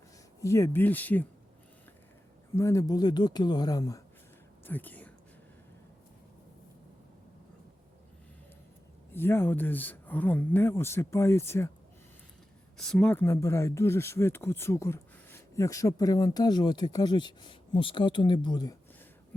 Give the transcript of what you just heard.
Є більші. У мене були до кілограма такі. Ягоди з грон не осипаються. Смак набирають дуже швидко цукор. Якщо перевантажувати, кажуть, мускату не буде.